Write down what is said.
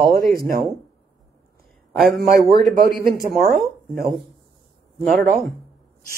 Holidays? No. Am I worried about even tomorrow? No, not at all.